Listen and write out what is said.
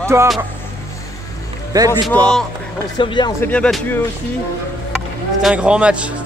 Victoire. Belle victoire. On s'est bien battu eux aussi. C'était un grand match.